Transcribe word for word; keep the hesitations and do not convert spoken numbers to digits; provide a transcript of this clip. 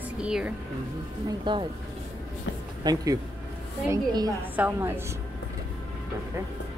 Here. Oh my God. Thank you. Thank you so much. Okay.